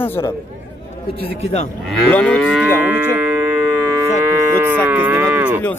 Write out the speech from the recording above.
So'radi? 32dan. Bularni 32dan, unichi? 38, demak 3 million.